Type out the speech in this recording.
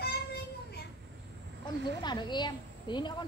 Con giữ nào được em. Tí nữa con.